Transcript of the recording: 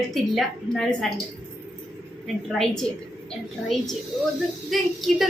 എടുത്തില്ല, എന്നാലും സാരമില്ല. ഞാൻ ട്രൈ ചെയ്തു. ഇത് എനിക്കിത്.